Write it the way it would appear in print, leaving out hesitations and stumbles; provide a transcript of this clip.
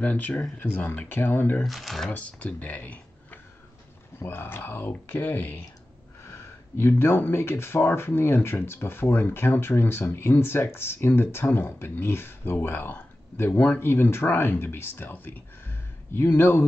Adventure is on the calendar for us today. Wow, okay. You don't make it far from the entrance before encountering some insects in the tunnel beneath the well. They weren't even trying to be stealthy. You know